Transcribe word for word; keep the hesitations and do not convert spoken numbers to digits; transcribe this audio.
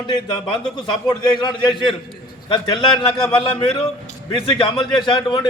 బంద్కు సపోర్ట్ చేసినట్టు చేసారు. కానీ తెల్లారినాక మళ్ళీ మీరు బీసీకి అమలు చేసేటువంటి.